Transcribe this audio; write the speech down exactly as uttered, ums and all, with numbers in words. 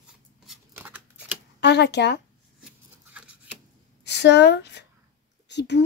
Araka, Surf, Hibou.